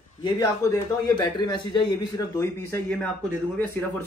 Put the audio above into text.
ये भी आपको देता हूँ, ये बैटरी मैसेज है, ये भी सिर्फ 2 ही पीस है, ये मैं आपको दे दूंगा भैया सिर्फ और